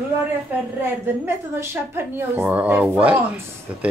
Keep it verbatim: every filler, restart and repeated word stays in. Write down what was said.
Gloria Ferrer, the Método Champagneus. Or, or what? That they